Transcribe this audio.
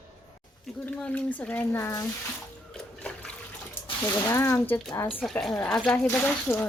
Good morning सगळ्यांना. हे बघा, आमच्यात आज आहे बघा.